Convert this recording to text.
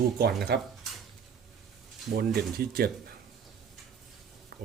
ดูก่อนนะครับ บนเด่นที่7